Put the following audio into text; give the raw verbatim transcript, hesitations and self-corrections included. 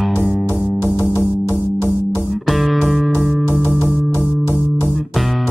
(no speech)